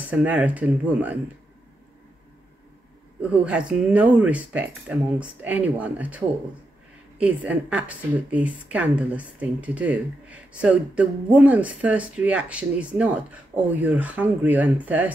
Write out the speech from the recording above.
Samaritan woman who has no respect amongst anyone at all is an absolutely scandalous thing to do. So the woman's first reaction is not, oh, you're hungry and thirsty.